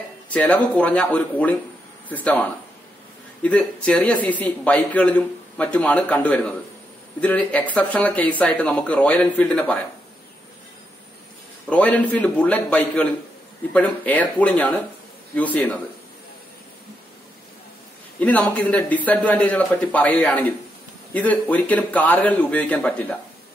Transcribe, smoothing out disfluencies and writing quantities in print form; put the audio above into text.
ചെലവ് കുറഞ്ഞ ഒരു കൂളിംഗ് സിസ്റ്റമാണ്. ഇത് ചെറിയ CC ബൈക്കുകളിലും മറ്റുമാണ് കണ്ടുവരുന്നത്. ഇതിലൊരു എക്സെപ്ഷണൽ കേസായിട്ട് നമുക്ക് റോയൽ എൻഫീൽഡിനെ പറയാം. Royal Enfield bullet ബൈക്കുകളിൽ ഇപ്പോഴും എയർ കൂളിംഗ് ആണ് യൂസ് ചെയ്യുന്നത്. ഇനി നമുക്കിതിന്റെ ഡിസഡ്വാൻറ്റേജുകളെ പറ്റി പറയുകയാണെങ്കിൽ ഇത് ഒരിക്കലും കാറുകളിൽ ഉപയോഗിക്കാൻ പറ്റില്ല.